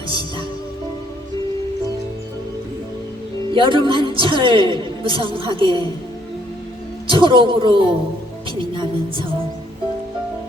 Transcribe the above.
것이다. 여름 한철 무성하게 초록으로 빛나면서.